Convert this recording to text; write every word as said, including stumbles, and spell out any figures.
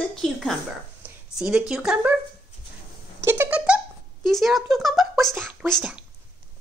The cucumber. See the cucumber? Do you see that cucumber? What's that? What's that?